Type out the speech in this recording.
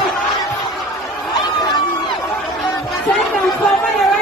Sannan kuma.